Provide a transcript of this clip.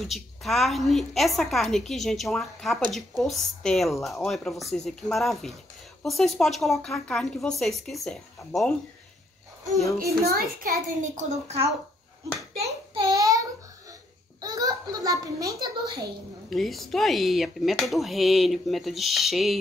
De carne. Essa carne aqui, gente, é uma capa de costela. Olha pra vocês verem que maravilha. Vocês podem colocar a carne que vocês quiserem, tá bom? E não esquecem de colocar o tempero da pimenta do reino. Isso aí, a pimenta do reino, pimenta de cheiro.